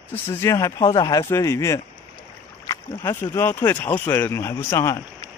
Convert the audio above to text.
这时间还泡在海水里面，这海水都要退潮水了，怎么还不上岸？